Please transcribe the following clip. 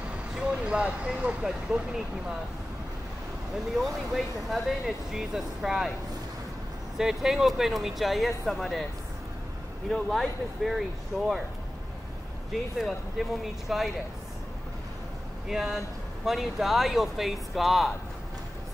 死後には天国か地獄に行きます。And the only way to heaven is Jesus Christ. それ、天国への道はイエス様です。Life is very short. 人生はとても短いです。And when you die, you'll face God.